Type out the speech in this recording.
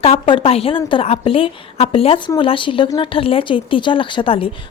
कापड पाहिल्यानंतर आपले आपल्याच मुलाशी लग्न ठरल्याचे तिच्या लक्षात आले.